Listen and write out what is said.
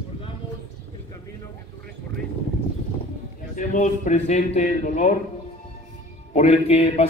Recordamos el camino que tú recorriste y hacemos presente el dolor por el que